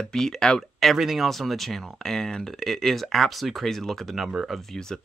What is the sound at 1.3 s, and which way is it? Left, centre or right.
Speech, centre.